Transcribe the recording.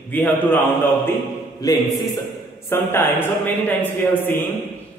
We have to round off the length. See, sometimes or many times we have seen